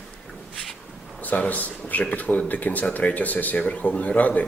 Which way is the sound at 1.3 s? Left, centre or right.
Left.